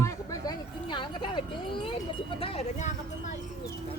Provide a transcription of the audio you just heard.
ไปใส่กินหยางก็ได้กินก็สุกก็ได้แต่ย่างกันไม่